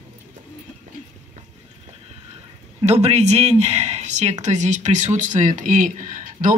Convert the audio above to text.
Добрый день все, кто здесь присутствует, и